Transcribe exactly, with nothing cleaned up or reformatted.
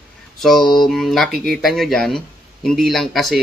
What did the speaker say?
So, nakikita nyo dyan, hindi lang kasi